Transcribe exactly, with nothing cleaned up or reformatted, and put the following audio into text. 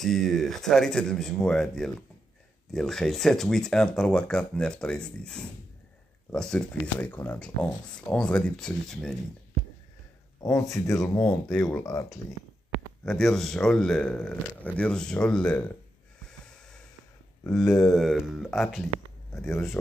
اختاريت هاد المجموعة ديال ديال الخيل سبعة ثمانية واحد ثلاثة أربعة تسعة ثلاثة عشرة. La surprise غيكون عند ال onze. ال onze غادي ب تسعة وثمانين. onze يدير ال monté وال attelé، غادي يرجعوا ل غادي يرجعوا ل l'attelé، غادي يرجعوا.